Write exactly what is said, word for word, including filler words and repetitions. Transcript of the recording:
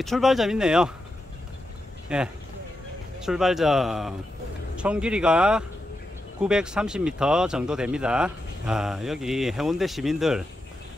출발점 있네요. 예, 출발점 총 길이가 구백삼십 미터 정도 됩니다. 아, 여기 해운대 시민들.